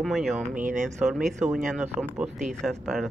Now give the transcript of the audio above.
Como yo, miren, son mis uñas, no son postizas para